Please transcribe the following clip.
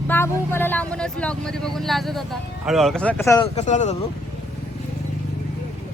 बाबू मला लांबूनच व्लॉग मध्ये बघून लाजत होता. हळूहळू. कसा कसा कसा लागत होता तू?